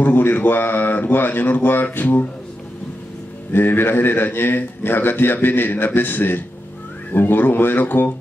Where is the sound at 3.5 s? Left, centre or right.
Left.